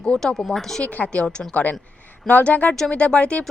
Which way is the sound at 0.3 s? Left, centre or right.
Centre.